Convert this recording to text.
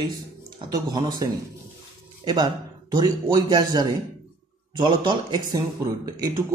এত ঘন সেমি। এবার ধরি ওই গ্যাস জারে জলতল 1 সেমি উপরে উঠবে, এইটুকু।